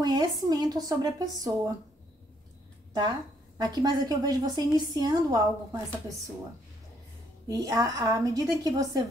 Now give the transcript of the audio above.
Conhecimento sobre a pessoa, tá? Aqui, mas aqui eu vejo você iniciando algo com essa pessoa. E à medida que você